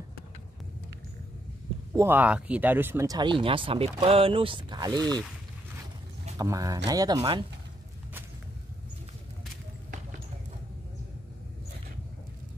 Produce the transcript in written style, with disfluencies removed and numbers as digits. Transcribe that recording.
Wah, kita harus mencarinya sampai penuh sekali. Kemana ya teman?